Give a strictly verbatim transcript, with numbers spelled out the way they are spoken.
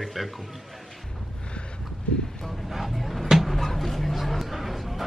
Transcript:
Avec la combi.